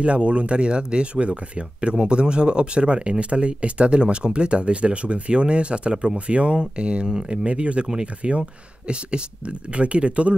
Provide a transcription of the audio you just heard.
Y la voluntariedad de su educación. Pero como podemos observar en esta ley, está de lo más completa, desde las subvenciones hasta la promoción en medios de comunicación. Requiere todo lo